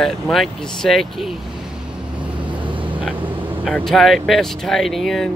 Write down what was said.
Mike Gesicki, our best tight end.